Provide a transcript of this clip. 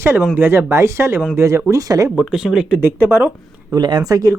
সাল এবং 2022 সাল এবং 2019 সালে বোর্ড কোয়েশ্চেনগুলো একটু দেখতে পারো, এগুলো অ্যান্সার কীরকম।